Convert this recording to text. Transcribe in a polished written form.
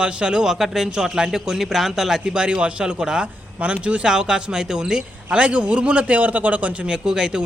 వర్షాలు 1-2 చోట్ల అంటే కొన్ని ప్రాంతాల్లో అతి భారీ వర్షాలు కూడా మనం చూసే అవకాశం అయితే ఉంది. అలాగే ఉరుముల తీవ్రత కూడా కొంచెం ఎక్కువగా అయితే.